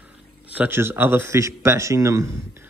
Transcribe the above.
such as other fish bashing them.